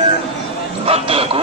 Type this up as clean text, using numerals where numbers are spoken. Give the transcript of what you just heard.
భక్తులకు.